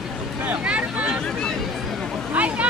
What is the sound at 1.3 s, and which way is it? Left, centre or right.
Hubbub, centre.